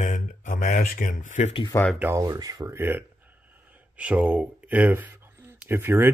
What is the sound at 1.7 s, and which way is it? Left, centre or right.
Speech, left.